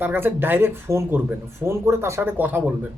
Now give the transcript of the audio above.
তার কাছে direct phone করবেন, ফোন করে তার সাথে কথা বলবেন।